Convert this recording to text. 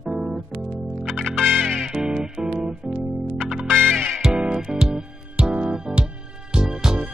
(no speech)